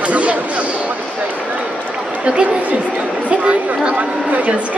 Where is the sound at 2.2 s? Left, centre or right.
Right.